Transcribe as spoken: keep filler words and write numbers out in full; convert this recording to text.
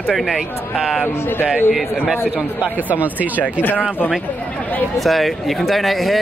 Donate, um, there is a message on the back of someone's t-shirt. Can you turn around for me? So you can donate here.